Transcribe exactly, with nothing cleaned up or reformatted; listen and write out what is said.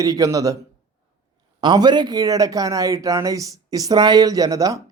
ഇരിക്കുന്നത്. അവരെ കീഴടക്കാനായിട്ടാണ് is Israel Janata.